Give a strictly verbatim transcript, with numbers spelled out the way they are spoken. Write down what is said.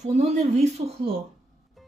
Воно не висохло.